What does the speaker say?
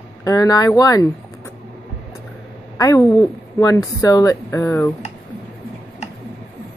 And I won. I won so oh.